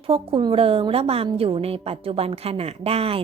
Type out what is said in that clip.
พวกคุณเริงระบำอยู่ในปัจจุบันขณะได้